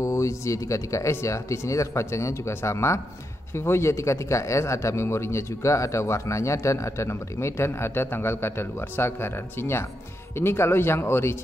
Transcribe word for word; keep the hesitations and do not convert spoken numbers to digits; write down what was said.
Y tiga tiga S ya. Di sini terbacanya juga sama. Vivo Y tiga tiga S ada memorinya juga, ada warnanya, dan ada nomor I M E I, dan ada tanggal kadaluarsa garansinya. Ini kalau yang original.